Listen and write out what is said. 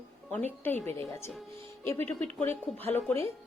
অনেকটাই বেড়ে গেছে। এপিট ওপিট করে খুব ভালো করে।